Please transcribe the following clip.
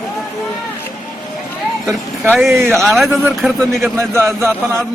तर काही आणायचा जर खर्च निघत नाही, जाताना आज.